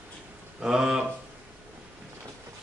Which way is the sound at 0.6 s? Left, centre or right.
Centre.